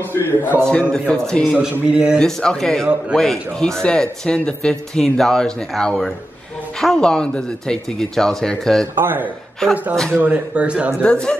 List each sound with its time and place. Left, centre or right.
0.1 s a man's voice: left
0.7 s speech: centre
1.5 s speech: centre
2.1 s speech: centre
8.9 s speech: right
9.6 s speech: centre
10.1 s speech: centre
11.0 s speech: centre